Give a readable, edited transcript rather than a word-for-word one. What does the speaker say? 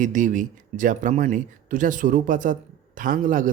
हे देवी, ज्याप्रमाणे तुझ्या स्वरूपाचा थांग लागत.